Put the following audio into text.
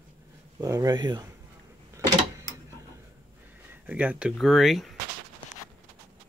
But right here, I got the gray.